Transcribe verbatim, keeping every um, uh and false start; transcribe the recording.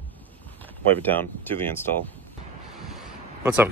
Wipe it down, do the install. What's up,